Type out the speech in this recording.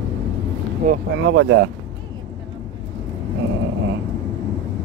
Wah, main apa aja?